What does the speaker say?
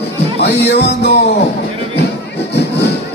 Ahí llevando.